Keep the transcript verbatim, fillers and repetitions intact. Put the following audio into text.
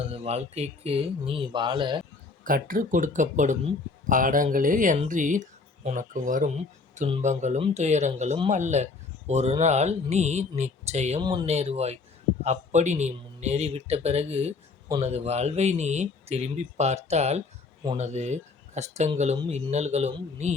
வாழ்க்கைக்கு நீ வாழ கற்றுக் கொடுக்கப்படும் பாடங்களே அன்றி உனக்கு வரும் துன்பங்களும் துயரங்களும் அல்ல. ஒரு நாள் நீ நிச்சயம் முன்னேறுவாய். அப்படி நீ முன்னேறிவிட்ட பிறகு உனது வாழ்வை நீ திரும்பி பார்த்தால் உனது கஷ்டங்களும் இன்னல்களும் நீ.